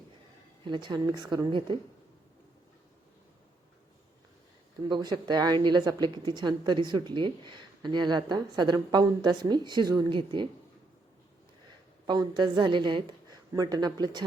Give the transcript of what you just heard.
ह्याला छान मिक्स करून घेते. तुम्ही बघू शकता, आळणीलाच आपल्या किती छान तरी सुटली आहे. आणि याला आता साधारण पाऊण तास मी शिजवून घेते. पाऊण तास झालेले आहेत. मटण आपलं छान.